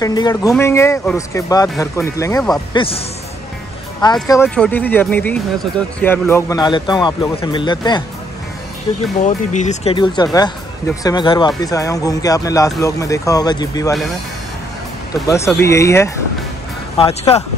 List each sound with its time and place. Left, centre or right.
0.0 s speech: centre
4.0 s speech: centre
15.2 s speech: centre
17.0 s speech: left